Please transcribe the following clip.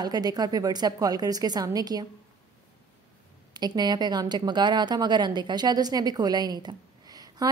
कर देखा और फिर व्हाट्सएप कॉल कर उसके सामने किया। एक नया पैगाम जगमगा रहा था मगर अनदेखा, शायद उसने अभी खोला ही नहीं था। हाँ।